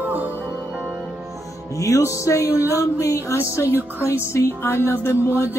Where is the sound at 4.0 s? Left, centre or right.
Left.